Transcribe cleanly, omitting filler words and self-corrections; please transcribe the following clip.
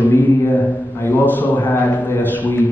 Media. I also had last week.